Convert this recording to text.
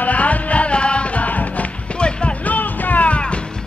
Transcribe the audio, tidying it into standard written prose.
La, la, la, la, la. ¡Tú estás loca!